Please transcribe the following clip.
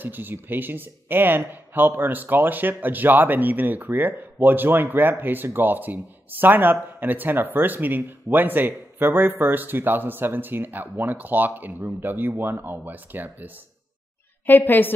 Teaches you patience and help earn a scholarship, a job, and even a career? Well, join Grant Pacer Golf Team. Sign up and attend our first meeting Wednesday, February 1st, 2017 at 1 o'clock in room W1 on West Campus. Hey Pacers.